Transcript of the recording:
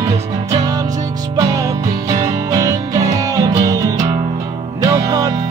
'Cause time's expired for you and I, but no hard.